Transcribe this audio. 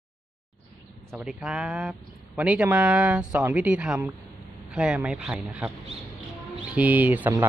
สวัสดีครับ วันนี้จะมาสอนวิธีทำแคร่ไม้ไผ่นะครับ ที่สำหรับ